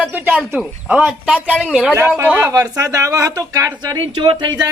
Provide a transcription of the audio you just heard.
નતું ચાલતું, હવે તાત્કાલિક મેળવા જવાનું કહો. વરસાદ આવે તો કાટ ચડીને ચો થઈ જાય.